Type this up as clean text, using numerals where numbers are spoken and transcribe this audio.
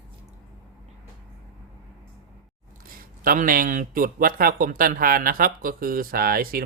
ตำแหน่งจุดวัดค่าความต้านทานนะครับ ก็คือสายสี